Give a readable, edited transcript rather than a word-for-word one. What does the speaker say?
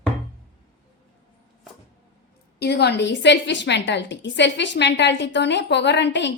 ఇదిగోండి selfish mentality. ఈ selfish మెంటాలిటీతోనే పొగరంటే.